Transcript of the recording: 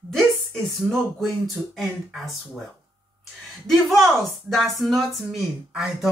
This is not going to end as well. Divorce does not mean I don't.